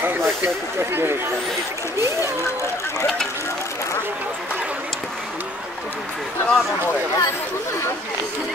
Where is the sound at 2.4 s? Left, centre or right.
Left.